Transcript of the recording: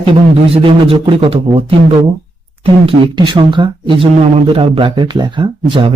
এবং 2 যদি আমরা যোগ করি কত পাবো? 3 পাবো। 3 কি একটি সংখ্যা, এই জন্য আমাদের আর ব্র্যাকেট লেখা যাবে।